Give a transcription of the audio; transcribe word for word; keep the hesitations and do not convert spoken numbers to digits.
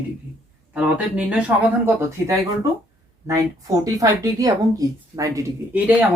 Degree. তাহলে অতএব নির্ণেয় সমাধান কত? Theta equal to nine forty five degree এবং কি নাইনটি ডিগ্রি। এইটাই আমাদের।